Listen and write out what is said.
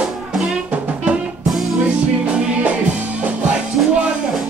Wishing me like to one.